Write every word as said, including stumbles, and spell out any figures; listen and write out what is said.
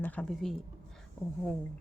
นะคะพี่ๆโอ้โห